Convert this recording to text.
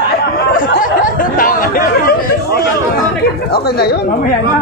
Okay na yun.